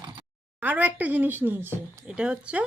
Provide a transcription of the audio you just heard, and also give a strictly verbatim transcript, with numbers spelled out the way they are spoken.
আরও একটা জিনিস নিয়েছি, এটা হচ্ছে।